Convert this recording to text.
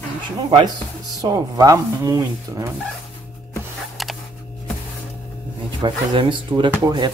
A gente não vai sovar muito, né? Mas a gente vai fazer a mistura correta.